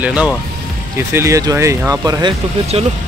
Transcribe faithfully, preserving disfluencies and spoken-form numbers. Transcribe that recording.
लेना वहाँ, इसीलिए जो है यहाँ पर है। तो फिर चलो।